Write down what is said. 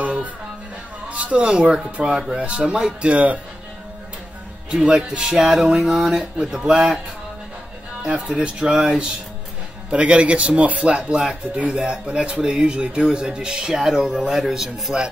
Still in work in progress. I might do like the shadowing on it with the black after this dries. But I got to get some more flat black to do that. But that's what I usually do, is I just shadow the letters in flat.